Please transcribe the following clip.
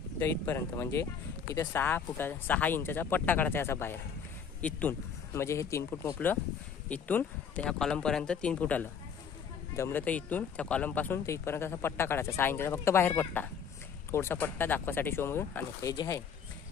तर इथपर्यंत, म्हणजे इथं 6 फुटा 6 इंचाचा पट्टा काढायचा आहे असा बाहेर इथून. म्हणजे हे 3 फूट मोपलं इथून तर ह्या कॉलमपर्यंत 3 फूट आलं. जमलं तर इथून त्या कॉलमपासून तर इथपर्यंत असा पट्टा काढायचा 6 इंचाचा, फक्त बाहेर पट्टा, थोडासा पट्टा दाखवासाठी शो म्हणून. आणि हे जे आहे.